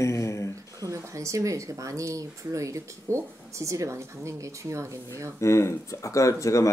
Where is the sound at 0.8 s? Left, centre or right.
Right.